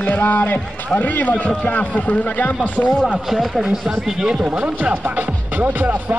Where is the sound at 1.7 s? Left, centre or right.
Left.